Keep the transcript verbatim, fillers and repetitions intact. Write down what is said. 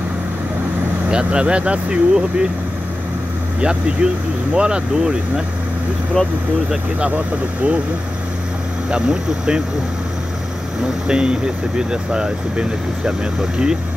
É através da SIURB e a pedido dos moradores, né? Dos produtores aqui da Roça do Povo, que há muito tempo não tem recebido essa, esse beneficiamento aqui.